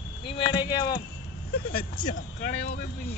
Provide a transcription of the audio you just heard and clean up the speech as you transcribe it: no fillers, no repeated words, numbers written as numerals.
नहीं मैंने क्या हम अच्छा खड़े हो गए।